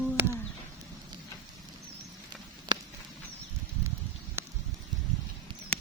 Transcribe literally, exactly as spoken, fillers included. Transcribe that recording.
ว